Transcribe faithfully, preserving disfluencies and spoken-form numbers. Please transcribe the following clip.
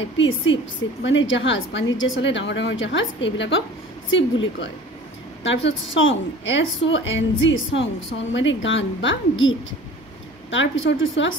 P ship। Ship মানে জাহাজ। পানীত যে চলে ডাঙৰ ডাঙৰ জাহাজ, সেইবিলাকক শ্বিপ বুলি কয়। তাৰপিছত song, S O N G, song। Song মানে গান বা গীত। তাৰপিছৰটো চোৱা।